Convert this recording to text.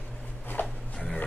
I never.